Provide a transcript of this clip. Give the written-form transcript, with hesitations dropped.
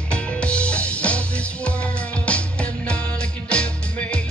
I love this world and all it can do for me.